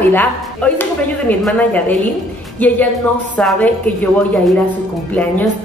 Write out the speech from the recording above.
Navidad. Hoy es el cumpleaños de mi hermana Yadeli y ella no sabe que yo voy a ir a su cumpleaños.